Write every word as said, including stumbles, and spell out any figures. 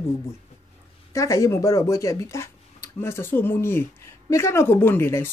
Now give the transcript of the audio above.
Boye boye kaka ye mobali baboyaki abi: "Ah masa, so omoni ye, mekana kobondela ye."